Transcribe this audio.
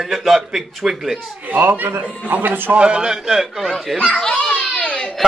They look like big twiglets. I'm gonna try one. Look, go on, Jim.